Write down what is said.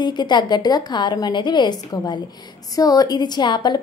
తగ్గట్టుగా కారం అనేది వేసుకోవాలి. సో ఇది చేపల.